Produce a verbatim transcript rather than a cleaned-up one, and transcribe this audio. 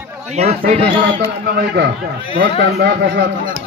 बहुत सही फैसला था मुन्ना भाई का, बहुत शानदार फैसला था।